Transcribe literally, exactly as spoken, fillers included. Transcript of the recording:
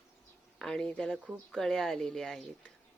आणि त्याला खूप कळ्या आलेल्या आहेत.